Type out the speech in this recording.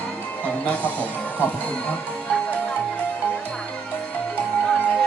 ขอบคุณมากครับผม ขอบคุณครับ